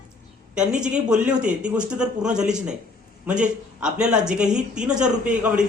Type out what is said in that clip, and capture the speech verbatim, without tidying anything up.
त्यांनी जे काही बोलले होते ती गोष्ट तर पूर्ण झालीच नाही. म्हणजे आपल्याला जे काही तीन हजार रुपये एका वेळी.